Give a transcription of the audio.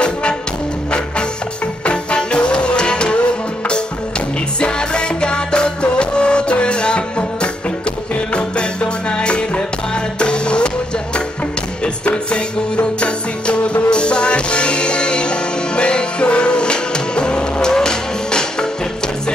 No, no. Y se ha regado todo el amor. Recógelo, perdona y repártelo ya. Estoy seguro que así todo va a ir mejor. Ten fuerza.